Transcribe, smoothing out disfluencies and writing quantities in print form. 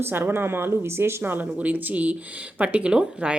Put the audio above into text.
సర్వనామాలు, విశేషణాలను గురించి పట్టికలో రాయండి.